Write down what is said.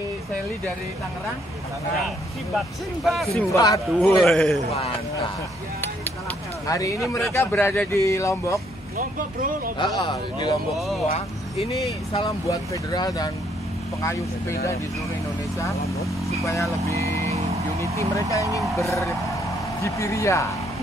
Seli dari Tangerang. Simbat. Simbat, woi. Mantap. Hari ini mereka berada di Lombok. Lombok, bro, Lombok. Di Lombok semua. Ini salam buat federal dan pengayuh sepeda di seluruh Indonesia supaya lebih unity. Mereka ingin bergipiria.